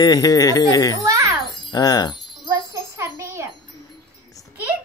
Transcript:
Pessoal, você sabia que